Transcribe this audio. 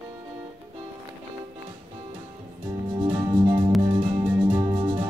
(no speech)